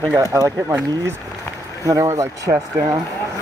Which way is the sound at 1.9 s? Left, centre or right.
Right.